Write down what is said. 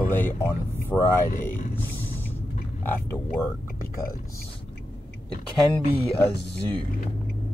On Fridays after work because it can be a zoo.